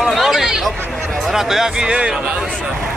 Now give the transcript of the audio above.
Ahora estoy aquí.